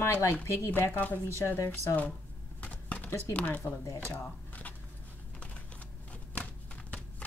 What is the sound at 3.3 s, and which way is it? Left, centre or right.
Speech, left.